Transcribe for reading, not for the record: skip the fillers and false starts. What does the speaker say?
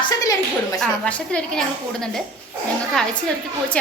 വർഷത്തിലൊരിക്കൽ കൂടും. പക്ഷേ വർഷത്തിലൊരിക്കൽ ഞങ്ങൾ കൂടുന്നുണ്ട്. ഞങ്ങൾക്ക് ആഴ്ചയിലൊരിക്കൽ.